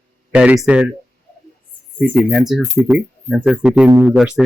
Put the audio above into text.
প্যারিসের city, Manchester city new jersey.